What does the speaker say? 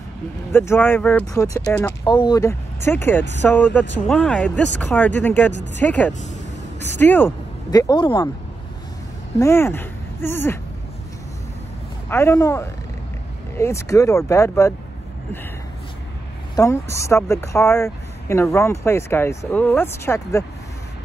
The driver put an old ticket, so that's why this car didn't get the ticket. Still, the old one. Man, this is, I don't know it's good or bad, but don't stop the car in the wrong place, guys. Let's check the